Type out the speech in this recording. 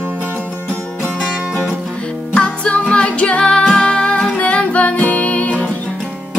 I told my gun and vanish.